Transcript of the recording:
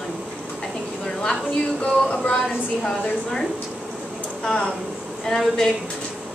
And I think you learn a lot when you go abroad and see how others learn. And I'm a big